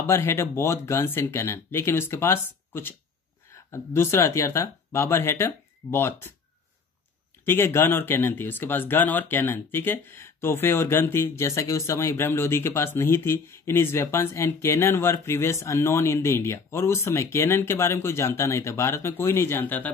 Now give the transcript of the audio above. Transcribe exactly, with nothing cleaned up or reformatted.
Babur had both guns and cannon, लेकिन उसके पास कुछ दूसरा हथियार था। बाबर हैड बोथ, ठीक है, गन और कैनन थी उसके पास, गन और कैनन, ठीक है, तोहफे और गन थी, जैसा कि उस समय इब्राहिम लोदी के पास नहीं थी। In his weapons and cannon were previous unknown in the India, और उस समय कैनन के बारे में कोई जानता नहीं था, भारत में कोई नहीं जानता था।